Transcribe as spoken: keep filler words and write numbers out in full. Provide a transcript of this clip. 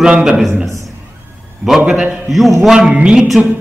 Run the business. Bob कहता है, you want me to.